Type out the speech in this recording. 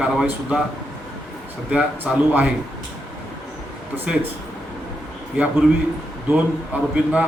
कारवाईसुद्धा सध्या चालू आहे. तसेच यापूर्वी 2 आरोपींना.